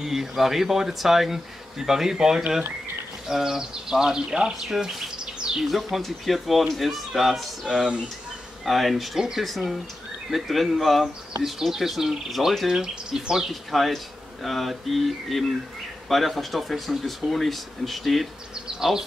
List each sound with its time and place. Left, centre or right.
0.0 s speech: centre
5.6 s speech: centre
8.6 s speech: centre
12.8 s speech: centre
13.5 s speech: centre
18.7 s bee: centre